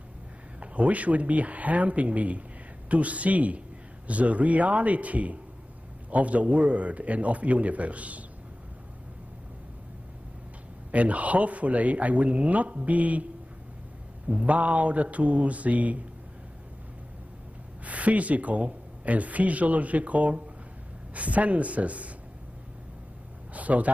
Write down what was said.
which will be helping me to see the reality of the world and of universe. And hopefully I will not be bound to the physical and physiological senses, so that